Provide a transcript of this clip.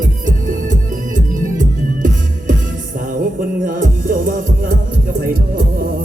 สาวคนงามเจ้ามาฟังลำกับไผนอ